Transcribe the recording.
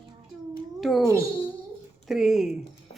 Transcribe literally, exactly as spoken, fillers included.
Two, three.